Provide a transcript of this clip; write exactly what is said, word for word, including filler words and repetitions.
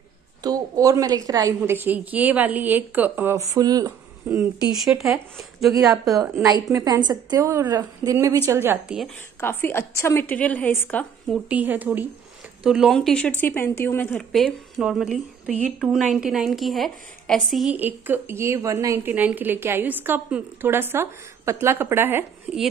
तो और मैं लेकर आई हूँ, देखिए ये वाली एक full T shirt है जो कि आप नाइट में पहन सकते हो और दिन में भी चल जाती है। काफ़ी अच्छा मटेरियल है इसका, मोटी है थोड़ी, तो long T shirt ही पहनती हूँ मैं घर पे नॉर्मली। तो ये to ninety nine की है। ऐसी ही एक ये one ninety nine की लेके आई हूँ। इसका थोड़ा सा पतला कपड़ा है ये।